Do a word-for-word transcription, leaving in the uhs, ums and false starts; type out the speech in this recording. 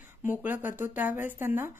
मोकळं करतो, त्यावेळेस त्यांना.